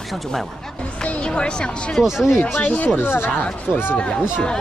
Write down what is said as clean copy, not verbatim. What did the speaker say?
上就卖完了。一会儿想吃。做生意其实做的是啥？做的是个良心。